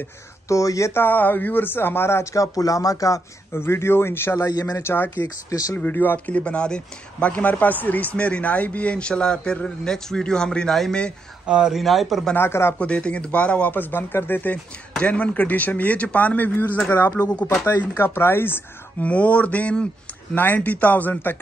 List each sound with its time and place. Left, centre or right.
0.5 s speech: left
0.9 s speech: left
2.3 s speech: left
3.5 s speech: left
4.5 s speech: left
4.8 s speech: left; by 11.1 s centre
11.4 s speech: centre
11.7 s speech: centre
12.4 s speech: left
12.7 s speech: centre
15.0 s speech: centre; by 19.0 s left
19.0 s speech: left